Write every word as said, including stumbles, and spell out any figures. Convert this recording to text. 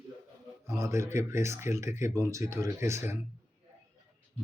আমাদেরকে pay scale থেকে বঞ্চিত রেখেছেন।